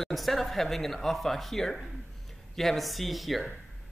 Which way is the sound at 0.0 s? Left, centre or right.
Centre.